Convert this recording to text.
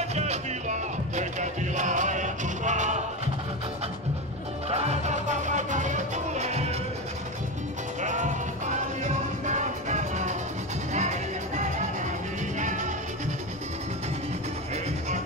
Eikä tilaa ajatukaa. Täältä papakaija tulee. Tää on paljon nähtävää. Häirintä ja rähinää.